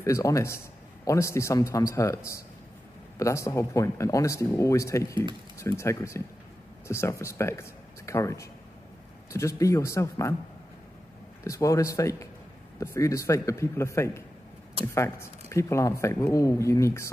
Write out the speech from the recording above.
Is honest. Honesty sometimes hurts, but that's the whole point. And honesty will always take you to integrity, to self-respect, to courage, to just be yourself, man. This world is fake. The food is fake. The people are fake. In fact, people aren't fake. We're all unique.